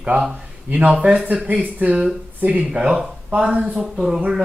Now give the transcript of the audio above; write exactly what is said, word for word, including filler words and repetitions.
In a fast-paced city니까요. 빠른 속도로 흘러.